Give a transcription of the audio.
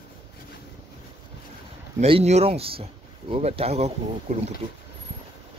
Na ignorance, bo bataka ku lumputu.